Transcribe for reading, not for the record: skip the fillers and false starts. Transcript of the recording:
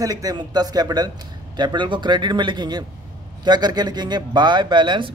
लिखते हैं Muktas capital, capital को क्रेडिट में लिखेंगे, क्या करके लिखेंगे, बाय बैलेंस।